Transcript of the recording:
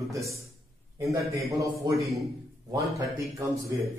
This. In the table of 14, 130 comes where?